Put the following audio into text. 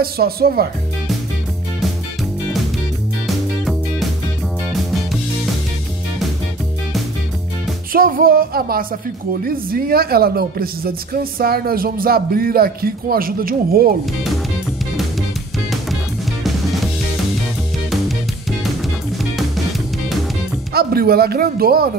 É só sovar. Sovou, a massa ficou lisinha, ela não precisa descansar, nós vamos abrir aqui com a ajuda de um rolo. Abriu ela grandona,